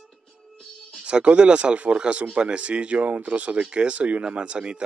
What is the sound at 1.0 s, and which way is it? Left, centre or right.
Speech, right.